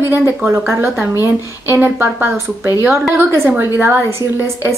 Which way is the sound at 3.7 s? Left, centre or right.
Right.